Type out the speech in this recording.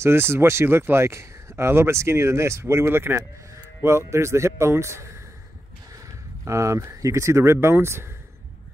So this is what she looked like, a little bit skinnier than this. What are we looking at? Well, there's the hip bones. You can see the rib bones.